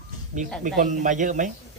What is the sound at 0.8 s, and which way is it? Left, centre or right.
Speech, right.